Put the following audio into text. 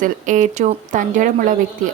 ഏറ്റവും തന്റേടമുള്ള വ്യക്തി.